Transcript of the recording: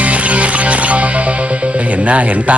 เห็นหน้าเห็นตา